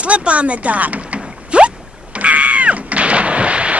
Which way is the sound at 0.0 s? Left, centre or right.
Right.